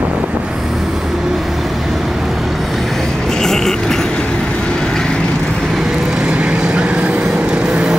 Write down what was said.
(no speech)